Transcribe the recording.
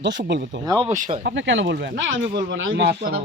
দর্শক বলবে তো? হ্যাঁ, অবশ্যই। আপনি কেন বলবেন? না, আমি বলবো না, আমি বেশি কথা।